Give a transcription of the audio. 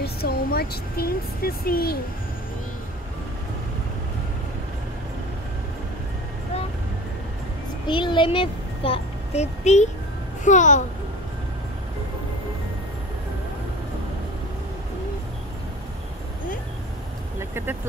There's so much things to see. Speed limit 50? Huh. Look at the